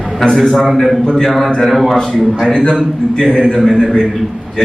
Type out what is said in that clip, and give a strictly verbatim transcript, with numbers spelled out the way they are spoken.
നസീർ സാറിന്റെ മുപ്പത്തിയാറാം ചരമവാർഷികം ഹരിതം നിത്യഹരിതം എന്ന പേരിൽ.